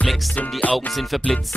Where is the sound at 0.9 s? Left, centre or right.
Centre.